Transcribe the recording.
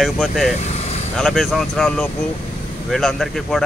లేకపోతే 40 సంవత్సరాల లోపు వీళ్ళందరికీ కూడా.